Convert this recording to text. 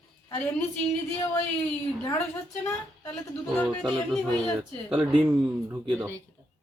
আর এমনি চিংড়ি দিয়ে ওই ঢ্যাঁড়স হচ্ছে না, তাহলে তো দুটো তরকারি ও তাহলে তো এমনি হয়ে যাচ্ছে। তাহলে ডিম ঢুকিয়ে দাও। রেখে দাও।